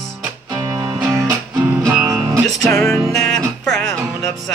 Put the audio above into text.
Just turn that frown upside.